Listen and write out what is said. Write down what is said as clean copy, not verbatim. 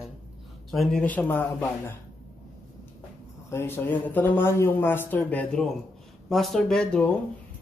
So, hindi na siya maaabala. Okay, so yun. Ito naman yung master bedroom. Master bedroom.